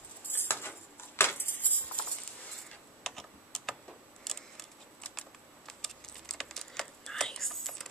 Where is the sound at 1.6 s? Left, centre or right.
Left.